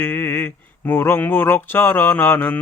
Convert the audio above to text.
무럭무럭 자라나는.